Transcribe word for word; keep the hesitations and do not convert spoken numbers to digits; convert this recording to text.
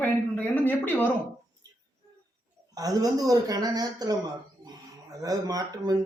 பயணிக்கணுன்ற எண்ணம் எப்படி வரும்? அது வந்து ஒரு கண நேரத்தில் மாறும். அதாவது மாற்றம்.